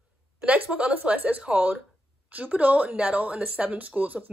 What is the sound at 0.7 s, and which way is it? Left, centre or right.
Speech, right.